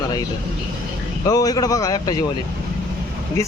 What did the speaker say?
आहे इथं. हो, इकडं बघा, एकटा जीवाले. दिस.